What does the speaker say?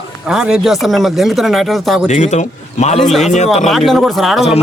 రేపు చేస్తాం మిమ్మల్ని దెంగుతున్న నైట్ తాగొచ్చి దెంగుతాం. మాలో ఏం చేస్తారా మాటలు కూడా సార్ ఆడవాళ్ళు.